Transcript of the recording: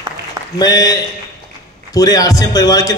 मैं पूरे आरसीएम परिवार के।